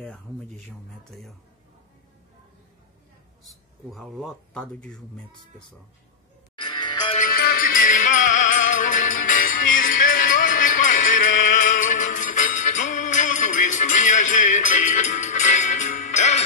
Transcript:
É a ruma de jumento aí, ó. Curral lotado de jumentos, pessoal. Alicate de berimbau, inspetor de quarteirão, tudo isso, minha gente.